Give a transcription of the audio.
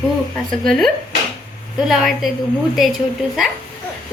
हो, असं घालून तुला वाटतंय तू भूत आहे छोटूसा.